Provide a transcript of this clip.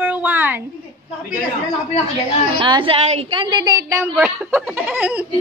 1. Nakapila sila, nakapila kagaya. Sa candidate number 1.